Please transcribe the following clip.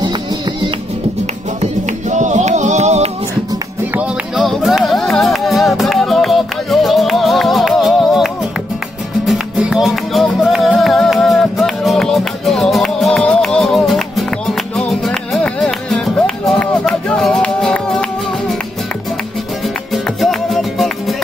Así fui yo. Digo mi nombre, pero lo cayó. Digo mi nombre, pero lo cayó. Digo mi nombre, pero lo cayó. Lloro porque